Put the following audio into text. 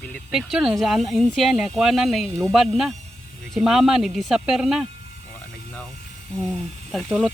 Picture na si insiya niya, kuha na ni lubad na. Si mama ni disappear na. Wa nagnaw. Oh, tagtulo.